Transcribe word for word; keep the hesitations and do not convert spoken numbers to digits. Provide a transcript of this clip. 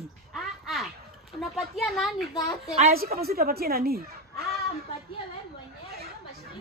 Ah ah. Unapatia nani thate? Aya, shika basi utapatie nani? Ah, mpatie wewe mwenyewe hizo mashilingi.